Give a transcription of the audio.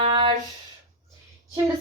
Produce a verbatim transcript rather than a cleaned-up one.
Şimdi.